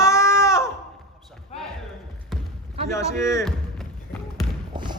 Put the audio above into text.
이 아시.